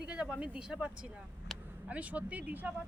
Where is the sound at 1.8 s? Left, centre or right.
Centre.